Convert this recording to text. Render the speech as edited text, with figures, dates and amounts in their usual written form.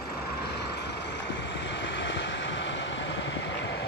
(no speech)